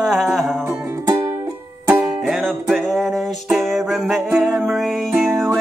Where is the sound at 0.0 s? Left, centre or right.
Centre.